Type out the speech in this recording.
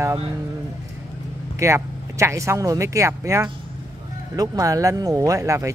kẹp, chạy xong rồi mới kẹp nhá. Lúc mà lân ngủ ấy là phải.